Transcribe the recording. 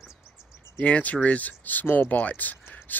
The answer is small bites.